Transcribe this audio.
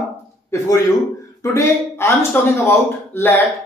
Before you. Today I am talking about let.